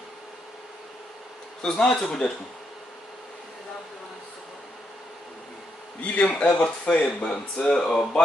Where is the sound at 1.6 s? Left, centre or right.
Centre.